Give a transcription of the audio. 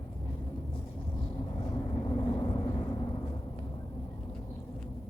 (no speech)